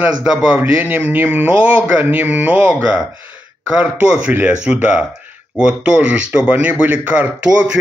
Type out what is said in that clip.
С добавлением немного-немного картофеля сюда. Вот тоже, чтобы они были картофель.